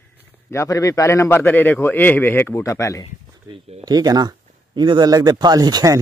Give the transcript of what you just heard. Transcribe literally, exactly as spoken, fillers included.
जाफर भी पहले नंबर ते देखो, ये है एक बूटा पहले। ठीक है। ठीक है ना, इंदे तो लगदे फल ही।